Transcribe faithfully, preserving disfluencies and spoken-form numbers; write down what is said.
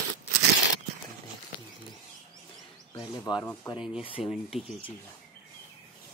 तो देख लीजिए, पहले वार्म अप करेंगे सेवेंटी के जी का।